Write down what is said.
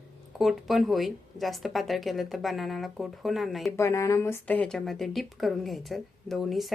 Coat पण होईल. जास्त पातळ केलं तर बनानाला कोट होणार नाही. बनाना मस्त ह्याच्यामध्ये डीप करून घ्यायचं दोन्ही.